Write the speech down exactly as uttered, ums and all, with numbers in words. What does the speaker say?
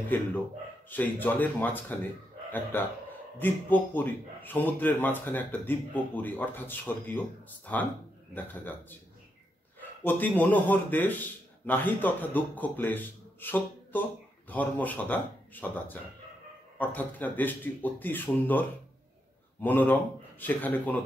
ফেলল, সেই জলের মাঝখানে একটা দিব্যপুরী, সমুদ্রের মাঝখানে একটা দিব্যপুরী অর্থাৎ স্বর্গীয় স্থান দেখা যাচ্ছে। অতি মনোহর দেশ, নাহি তথা দুঃখ ক্লেশ, সত্য ধর্ম সদা সদাচার। অর্থাৎ কিনা দেশটি অতি সুন্দর, মনোরম, সেখানে কোনো